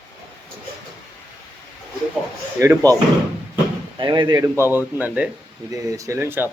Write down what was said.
7:15 time అయితే 7:15 అవుతుందండి. ఇది సెలూన్ షాప్.